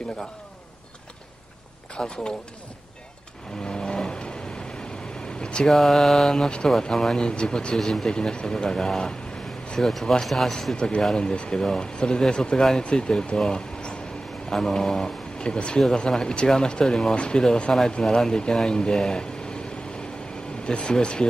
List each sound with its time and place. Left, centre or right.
2.0 s speech: centre
3.6 s vehicle: centre
5.4 s vehicle: centre
5.7 s speech: centre
6.3 s speech: centre
7.2 s speech: centre
11.1 s speech: centre
11.6 s speech: centre
13.4 s a sound: centre
14.5 s speech: centre
15.3 s speech: centre
17.1 s speech: centre
20.6 s speech: centre